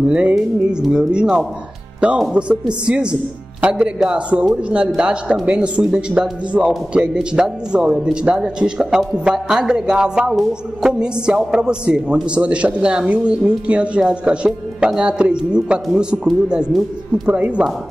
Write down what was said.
Ele é ele mesmo, ele é original. Então, você precisa agregar a sua originalidade também na sua identidade visual, porque a identidade visual e a identidade artística é o que vai agregar valor comercial para você, onde você vai deixar de ganhar R$ 1.500 de cachê para ganhar 3 mil, 4 mil, 5 mil, 10 mil e por aí vai.